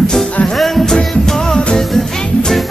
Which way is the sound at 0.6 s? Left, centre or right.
Centre.